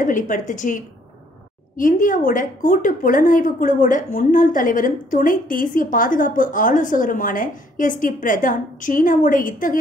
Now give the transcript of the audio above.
வெளிப்படுத்துச்சு. இந்தியாவோட கூட்டு புலனாய்வு குழுவோட முன்னாள் தலைவரும் துணை தேசிய பாதுகாப்பு ஆலோசகருமான ST Pradhan சீனாவோட இத்தகைய